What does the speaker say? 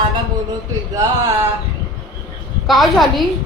दादा बोलवतोय जा. काय झाली?